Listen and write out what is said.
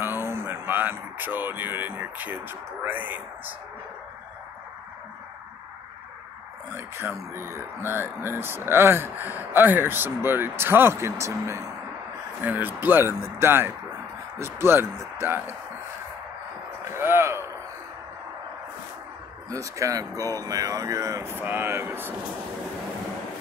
Home and mind controlling you and in your kids' brains. When they come to you at night and they say, I hear somebody talking to me, and there's blood in the diaper. There's blood in the diaper. Like, oh. This kind of gold nail, I'll give it a 5. It's